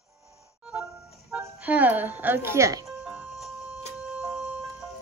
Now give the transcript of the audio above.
Huh, okay.